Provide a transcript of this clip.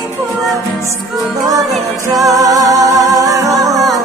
স্কুললৈ যায়।